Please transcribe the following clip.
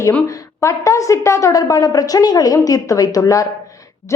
பட்டா சிட்டா தொடர்பான பிரச்சனைகளையும் தீர்த்து வைத்துள்ளார்.